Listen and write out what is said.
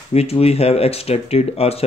which we have extracted are